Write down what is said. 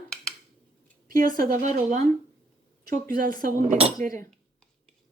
Piyasada var olan çok güzel sabun dedikleri.